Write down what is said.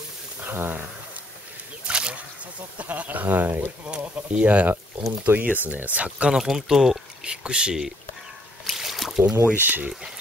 はい。はい。いや、ほんといいですね。魚ほんと引くし、重いし。